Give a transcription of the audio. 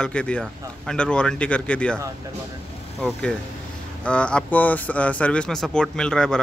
के दिया, हाँ। अंडर वारंटी करके दिया। हाँ, under warranty. Okay, आपको सर्विस में सपोर्ट मिल रहा है बराबर?